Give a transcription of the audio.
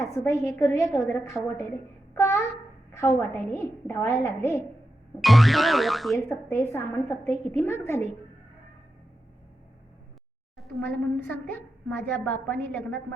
सासूबाई, हे करूया का हो, जरा खाऊ वाटायले. का खाऊ वाटायले? ढवाळायला लागले. मग काय करावं? तेल सपते, सामान सपते, किती महाग झाले. तुम्हाला म्हणून सांगते, माझ्या बापाने लग्नात.